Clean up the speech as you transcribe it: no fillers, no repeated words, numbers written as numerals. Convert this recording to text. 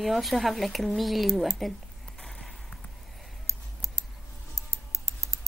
You also have like a melee weapon.